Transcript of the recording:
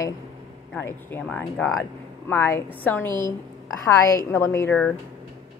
Not HDMI, God, my Sony high 8mm.